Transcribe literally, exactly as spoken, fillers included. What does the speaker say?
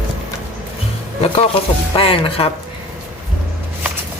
แล้วก็ผสมแป้งนะครับ